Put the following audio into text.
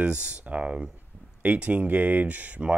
Is 18 gauge.